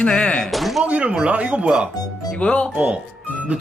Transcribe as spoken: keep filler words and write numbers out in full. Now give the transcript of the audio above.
네. 물먹이를 몰라? 이거 뭐야? 이거요? 어. 너.